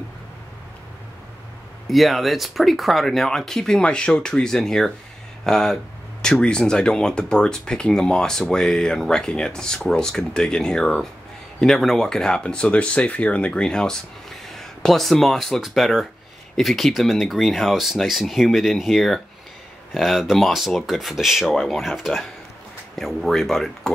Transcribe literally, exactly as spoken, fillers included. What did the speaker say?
Yeah, it's pretty crowded now. I'm keeping my show trees in here. Uh, two reasons: I don't want the birds picking the moss away and wrecking it. Squirrels can dig in here, or you never know what could happen. So they're safe here in the greenhouse. Plus the moss looks better if you keep them in the greenhouse, nice and humid in here. Uh, the moss will look good for the show. I won't have to you know, worry about it going.